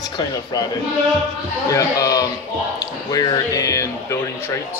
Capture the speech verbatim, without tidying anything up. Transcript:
It's Clean Up Friday. Yeah, um, we're in building trades.